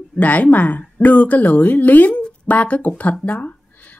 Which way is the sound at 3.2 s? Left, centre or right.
Left.